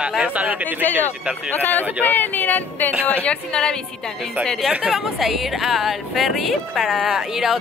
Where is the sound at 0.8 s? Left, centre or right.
Left.